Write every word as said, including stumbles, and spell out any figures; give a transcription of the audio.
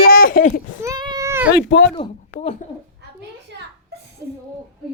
Yay! Ay, pono!